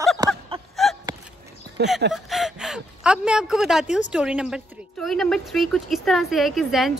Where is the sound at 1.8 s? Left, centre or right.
Right.